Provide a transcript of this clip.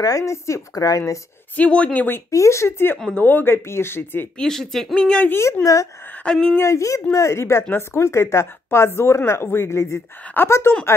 Крайности в крайность. Сегодня вы пишете, много пишете. Пишете, меня видно, а меня видно. Ребят, насколько это позорно выглядит. А потом